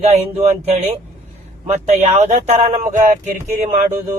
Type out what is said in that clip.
ಹಿಂದೂ ಅಂತ ಹೇಳಿ. ಮತ್ತ ಯಾವ್ದೇ ತರ ನಮ್ಗ ಕಿರಿಕಿರಿ ಮಾಡುದು.